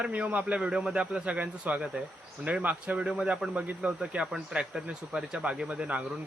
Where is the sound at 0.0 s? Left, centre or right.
Right.